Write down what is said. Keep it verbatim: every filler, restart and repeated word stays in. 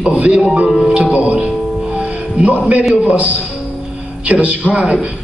Available to God. Not many of us can ascribe.